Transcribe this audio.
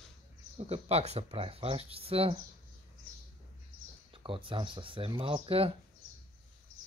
Тук пак се прави фасчица. Тук отсам съвсем малка.